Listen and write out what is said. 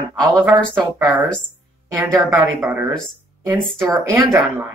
All of our soap bars and our body butters in store and online.